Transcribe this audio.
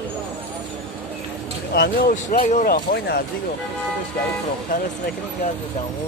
Ами ошура ё роҳҳои наздик худаш дар пробка рас мекунем, газу дамо.